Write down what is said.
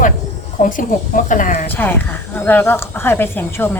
ของ 16 มกรา ใช่ค่ะแล้วเราก็ค่อยไปเสี่ยงโชค